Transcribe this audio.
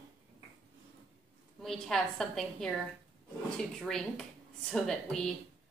We each have something here to drink so that we